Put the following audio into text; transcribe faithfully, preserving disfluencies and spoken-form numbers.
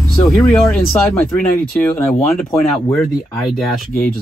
So here we are inside my three ninety-two, and I wanted to point out where the iDash gauge is.